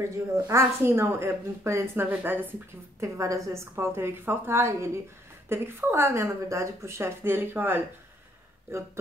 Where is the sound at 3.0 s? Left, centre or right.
Right.